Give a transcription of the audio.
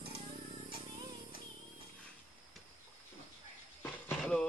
Halo.